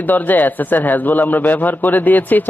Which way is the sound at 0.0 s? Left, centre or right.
Left.